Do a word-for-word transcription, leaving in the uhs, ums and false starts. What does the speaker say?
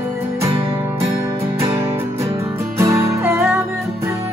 Everything.